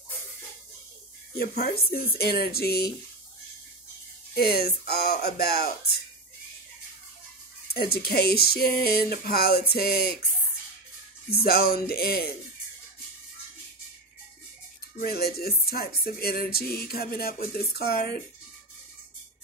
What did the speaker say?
Your person's energy is all about education, politics, zoned in. Religious types of energy coming up with this card.